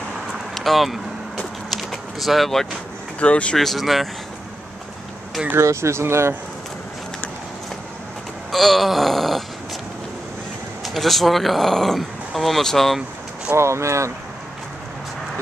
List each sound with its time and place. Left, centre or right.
0.6 s vehicle: centre
1.7 s a sound: centre
3.2 s speech: left
3.5 s speech: centre
5.6 s speech: right
8.5 s groan: centre
10.8 s speech: centre
13.6 s speech: right